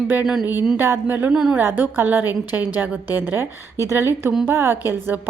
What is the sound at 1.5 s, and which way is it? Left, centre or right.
A woman's voice, right.